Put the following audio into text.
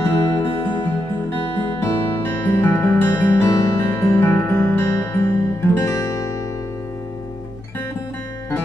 (no speech)